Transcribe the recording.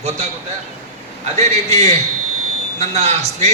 ಗೊತ್ತಾಗುತ್ತೆ. ಅದೇ ರೀತಿ ನನ್ನ ಸ್ನೇಹಿತ.